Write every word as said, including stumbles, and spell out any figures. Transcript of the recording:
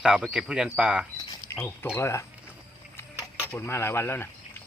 สาวไปเก็บทุเรียนป่า เอาตกแล้วเหรอ ฝนมาหลายวันแล้วนะ